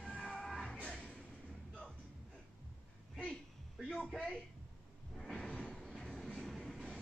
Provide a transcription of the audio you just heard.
Pete, are you okay?